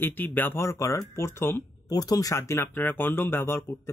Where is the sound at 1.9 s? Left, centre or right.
Left.